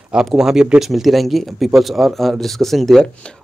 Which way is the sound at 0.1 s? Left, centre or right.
Centre.